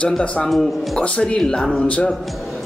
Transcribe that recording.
जनता सामु कसरी लानुहुन्छ?